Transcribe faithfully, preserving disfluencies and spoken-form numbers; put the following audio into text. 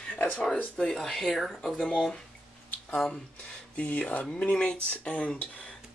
As far as the uh, hair of them all, um, the uh, Minimates and